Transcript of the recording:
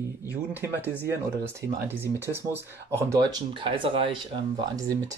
Juden thematisieren oder das Thema Antisemitismus. Auch im Deutschen Kaiserreich war Antisemitismus